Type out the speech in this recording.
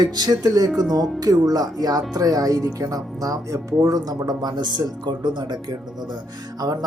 ലക്ഷ്യത്തിലേക്ക് നോക്കിയുള്ള യാത്രയായിരിക്കണം നാം എപ്പോഴും നമ്മുടെ മനസ്സിൽ കൊണ്ടു നടക്കേണ്ടുന്നത്. അവൻ.